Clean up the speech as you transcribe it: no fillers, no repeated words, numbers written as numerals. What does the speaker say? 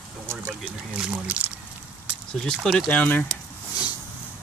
Don't worry about getting your hands muddy. So just put it down there.